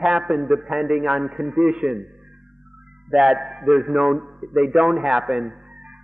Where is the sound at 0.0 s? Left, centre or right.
Centre.